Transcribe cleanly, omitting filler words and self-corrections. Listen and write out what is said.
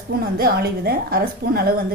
spoon வந்து ஆளி விதை, அரை ஸ்பூன் அளவு வந்து